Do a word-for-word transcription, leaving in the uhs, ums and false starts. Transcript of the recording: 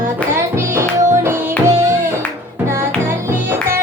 తండ్రియు నీవే, నా తల్లి.